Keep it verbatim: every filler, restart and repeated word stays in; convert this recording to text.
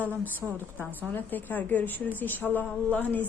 Soğuduktan sonra tekrar görüşürüz inşallah Allah'ın izniyle.